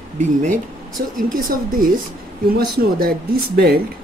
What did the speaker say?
being made. So in case of this, you must know that this belt